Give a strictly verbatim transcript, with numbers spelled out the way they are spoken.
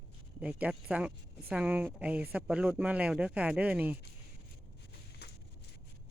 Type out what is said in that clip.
ได้จัดสั่งสั่งไอ้สับปะรดมาแล้วเด้อค่ะเด้อนี่